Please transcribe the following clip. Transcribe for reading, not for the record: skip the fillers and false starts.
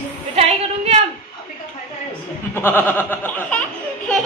पिटाई करूंगी अब।